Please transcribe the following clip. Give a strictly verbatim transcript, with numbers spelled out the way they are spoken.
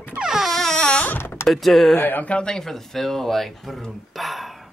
Alright, I'm kind of thinking for the fill, like, boom, bah.